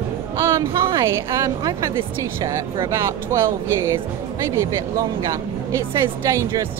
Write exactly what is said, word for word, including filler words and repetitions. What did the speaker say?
Um, hi, um, I've had this t-shirt for about twelve years, maybe a bit longer. It says dangerous.